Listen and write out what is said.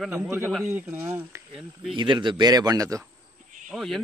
ಇದ್ರದ್ದು ಬೇರೆ ಬಣ್ಣದ್ದು.